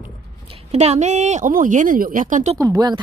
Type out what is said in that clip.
그 다음에 어머, 얘는 약간 조금 모양.